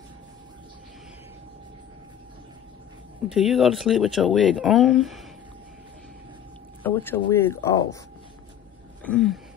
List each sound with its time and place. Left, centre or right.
3.3 s speech: centre
6.8 s speech: centre
9.0 s speech: centre